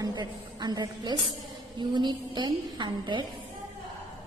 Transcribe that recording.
100 plus, unit 10 100.